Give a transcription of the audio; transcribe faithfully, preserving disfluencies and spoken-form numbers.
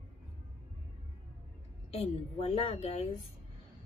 And voila, guys.